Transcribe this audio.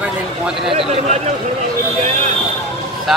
दिन पहुँच रहे हैं दिल्ली में।